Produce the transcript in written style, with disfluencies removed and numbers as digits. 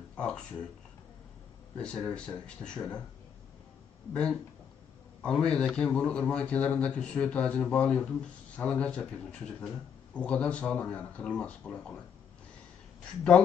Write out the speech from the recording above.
Ak söğüt vesaire vesaire. İşte şöyle. Ben Almanya'dayken bunu ırmağın kenarındaki söğüt ağacını bağlıyordum. Salıngaç yapıyordum çocuklara. O kadar sağlam yani, kırılmaz kolay kolay. Şu dal.